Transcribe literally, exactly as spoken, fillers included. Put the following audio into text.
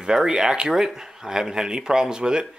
Very accurate. I haven't had any problems with it.